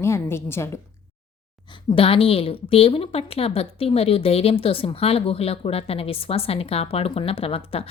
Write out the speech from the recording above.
అందించాడు. దానియేలు దేవుని పట్ల భక్తి మరియు ధైర్యంతో సింహాల గుహలో కూడా తన విశ్వాసాన్ని కాపాడుకున్న ప్రవక్త.